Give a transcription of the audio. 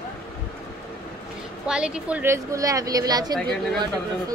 কোয়ালিটিফুল ড্রেসগুলো অ্যাভেলেবেল আছে, দ্রুত অর্ডার করে।